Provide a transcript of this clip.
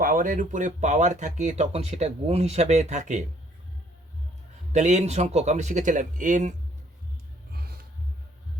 পাওয়ারের উপরে পাওয়ার থাকে, তখন সেটা গুণ হিসাবে থাকে। তাহলে এন সংখ্যক আমরা শিখেছিলাম, এন।